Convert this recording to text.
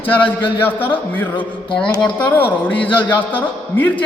రాజకీయాలు చేస్తారు, మీరు తొడలు కొడతారు, రౌడీజాలు చేస్తారు. మీరు.